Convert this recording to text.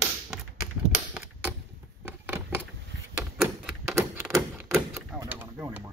That one doesn't want to go anymore.